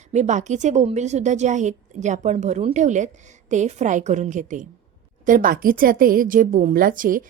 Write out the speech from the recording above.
मी बाकीचे बोंबीलसुद्धा जे आहेत, जे आपण भरून ठेवलेत, ते फ्राय करून घेते. तर बाकीचे ते जे बोंबलाचे.